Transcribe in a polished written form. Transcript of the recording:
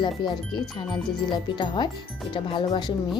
জিলাপি আর কি, ছানার যে জিলাপিটা হয় এটা ভালোবাসে মেয়ে।